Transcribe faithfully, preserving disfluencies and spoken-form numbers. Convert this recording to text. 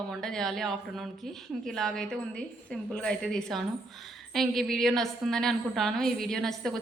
వంట చేయాలి ఆఫ్టర్నూన్కి. ఇంక ఇలాగైతే ఉంది, సింపుల్గా అయితే తీసాను. ఇంక ఈ వీడియో నచ్చుతుందని అనుకుంటాను. ఈ వీడియో నచ్చితే ఒక